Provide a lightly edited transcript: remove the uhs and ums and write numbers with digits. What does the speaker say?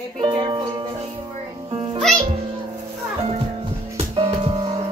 Be careful, you guys. Hey!